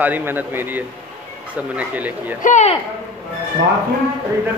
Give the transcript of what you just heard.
सारी मेहनत मेरी है, सब मैंने अकेले किया।